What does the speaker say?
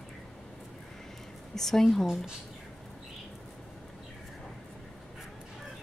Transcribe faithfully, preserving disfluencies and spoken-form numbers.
E só enrolo.